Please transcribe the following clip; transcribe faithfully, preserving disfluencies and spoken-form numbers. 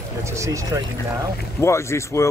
You know, to cease trading now. What is this world?